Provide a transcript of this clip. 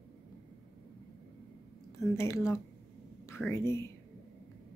Then they look pretty.